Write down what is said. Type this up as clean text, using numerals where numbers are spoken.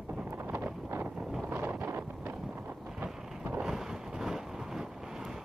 (no speech)